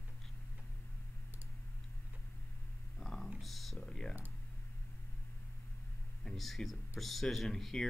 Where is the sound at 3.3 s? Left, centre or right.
Centre.